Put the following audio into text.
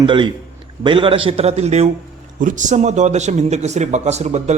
मंडळी, बैलगाडा क्षेत्रातील देव रुत्सम द्वादश हिंदकेसरी बकासूरबद्दल.